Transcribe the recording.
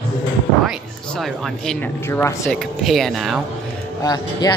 Right, so I'm in Jurassic Pier now. Yeah,